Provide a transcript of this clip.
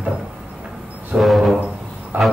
ಅಂತ. ಸೊ ಆ.